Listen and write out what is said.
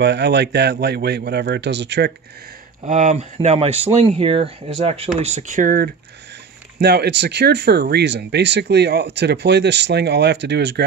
But I like that, lightweight, whatever, it does a trick. Now my sling here is actually secured. Now it's secured for a reason. Basically, to deploy this sling, all I have to do is grab